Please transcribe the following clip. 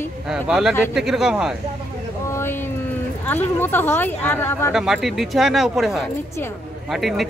হ্যাঁ, বাউলা দেখতে কিরকম হয়? ওই আলুর মতো হয়। আর আবার ওটা মাটির নিচে হয় না উপরে হয়? নিচে হয়। মাটির নিচে।